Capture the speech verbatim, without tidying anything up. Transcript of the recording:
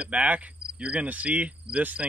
Back, you're gonna see this thing.